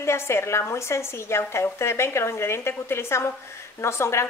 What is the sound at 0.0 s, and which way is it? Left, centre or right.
A woman's voice, left.